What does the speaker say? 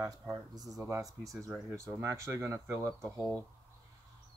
Last part. This is the last pieces right here. So I'm actually going to fill up the whole.